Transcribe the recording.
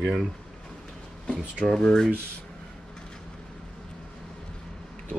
Again, some strawberries.